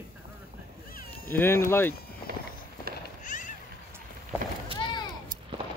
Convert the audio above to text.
It ain't light.